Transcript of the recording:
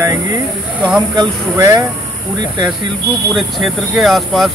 आएंगी तो हम कल सुबह पूरी तहसील को, पूरे क्षेत्र के आसपास।